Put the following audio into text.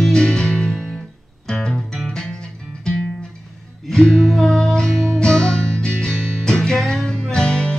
You are the one who can make.